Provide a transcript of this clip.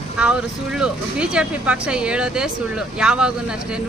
ಅವರು ಸುಳ್ಳು, ಬಿಜೆಪಿ ಪಕ್ಷ ಹೇಳೋದೇ ಸುಳ್ಳು ಯಾವಾಗೂ ಅಷ್ಟೇ.